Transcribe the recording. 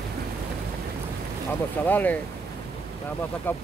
Vamos, chavales. Vamos a sacar un